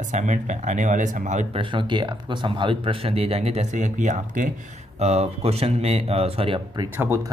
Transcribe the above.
Assignment में आने वाले संभावित प्रश्नों के आपको संभावित प्रश्न दिए जाएंगे, जैसे कि आपके क्वेश्चन में सॉरी परीक्षा बोध।